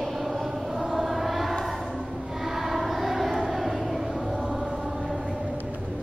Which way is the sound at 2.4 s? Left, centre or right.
Centre.